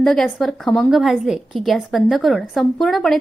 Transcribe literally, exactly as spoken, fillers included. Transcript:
गॅसवर खमंग भाजले की गॅस बंद करून संपूर्णपणे.